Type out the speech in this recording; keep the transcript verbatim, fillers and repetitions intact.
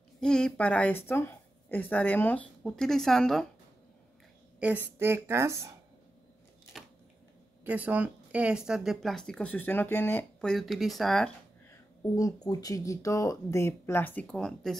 Y para esto estaremos utilizando estecas, que son estas de plástico. Si usted no tiene, puede utilizar un cuchillito de plástico de